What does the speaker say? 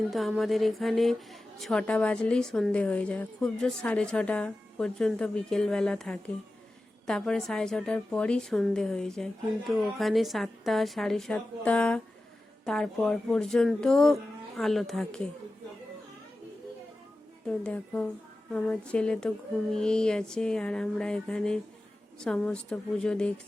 কিন্তু আমাদের এখানে 6টা বাজলেই সন্ধে হয়ে যায়, খুব জোর 6:30 পর্যন্ত বিকেলবেলা থাকে, তারপরে 6:30টার পরই সন্ধে হয়ে যায়। কিন্তু ওখানে 7টা 7:30 তারপর পর্যন্ত আলো থাকে। তো দেখো আমার ছেলে তো ঘুমিয়েই আছে, আর আমরা এখানে সমস্ত পুজো দেখছি।